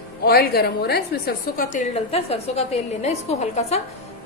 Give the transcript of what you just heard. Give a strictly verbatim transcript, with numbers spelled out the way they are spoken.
Oil गर्म हो रहा है, इसमें सरसों का तेल डलता है। सरसों का तेल लेना है, इसको हल्का सा।